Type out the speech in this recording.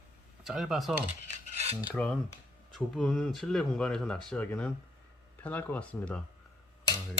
짧아서 그런 좁은 실내 공간에서 낚시하기는 편할 것 같습니다.